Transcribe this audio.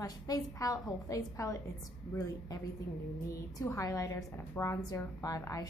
Face palette, whole face palette. It's really everything you need. 2 highlighters and a bronzer, 5 eye.